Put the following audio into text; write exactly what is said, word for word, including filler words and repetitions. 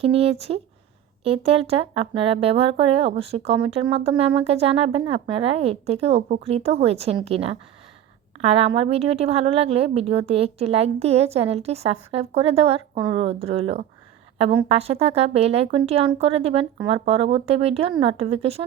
নিয়েছি। এই তেলটা আপনারা ব্যবহার করে অবশ্যই কমেন্টের মাধ্যমে আমাকে জানাবেন আপনারা এর থেকে উপকৃত হয়েছেন কিনা। আর আমার ভিডিওটি ভালো লাগলে ভিডিওতে একটি লাইক দিয়ে চ্যানেলটি সাবস্ক্রাইব করে দেওয়ার অনুরোধ রইল এবং পাশে থাকা বেল আইকনটি অন করে দিবেন আমার পরবর্তী ভিডিওর নোটিফিকেশন।